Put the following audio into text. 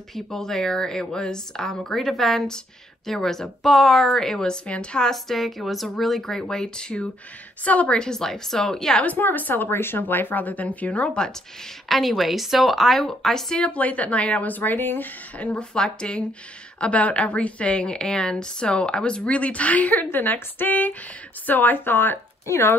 People there. It was a great event. There was a bar. It was fantastic. It was a really great way to celebrate his life. So yeah, it was more of a celebration of life rather than funeral. But anyway, so I stayed up late that night. I was writing and reflecting about everything. And so I was really tired the next day. So I thought, you know, I